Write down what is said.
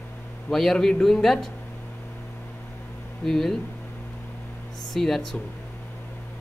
Why are we doing that? We will see that soon.